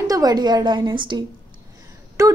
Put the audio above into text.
The Wadiyar dynasty. To